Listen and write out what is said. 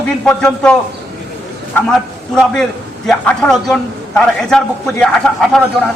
দিন পর্যন্ত আমার তুরাবের যে 18 জন, তার এজাহারভুক্ত যে 18 জন।